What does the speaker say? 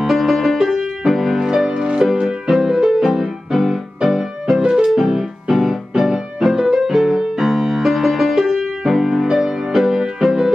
(no speech)